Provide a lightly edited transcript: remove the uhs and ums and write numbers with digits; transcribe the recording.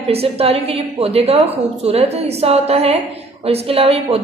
फिर से बता रही हूँ कि ये पौधे का खूबसूरत हिस्सा होता है और इसके अलावा ये पौधे।